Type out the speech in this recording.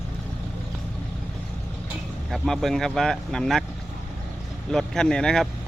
ครับมาเบิ่งครับว่าน้ำหนัก รถคันนี้นะครับ